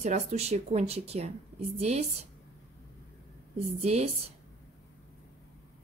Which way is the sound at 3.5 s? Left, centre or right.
Right.